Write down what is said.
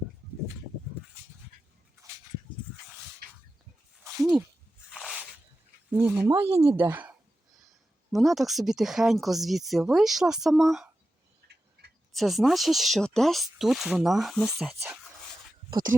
Ні. Ні, немає ніде. Вона так собі тихенько звідси вийшла сама. Це значить, що десь тут вона несеться. Потрібно.